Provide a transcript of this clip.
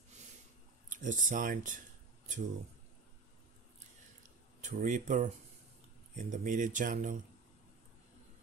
Assigned to Reaper in the MIDI channel.